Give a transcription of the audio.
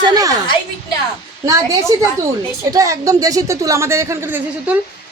না। হাইব্রিড না। না, দেশি তেঁতুল, এটা একদম দেশি তেঁতুল, আমাদের এখানকার দেশি তেঁতুল।